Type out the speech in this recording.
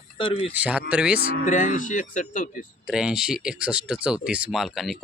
20. 7620. 836134. 836134 मालकांनी.